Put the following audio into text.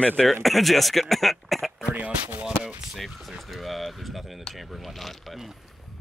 There, Jessica. Already on full auto, it's safe. There's nothing in the chamber and whatnot, but.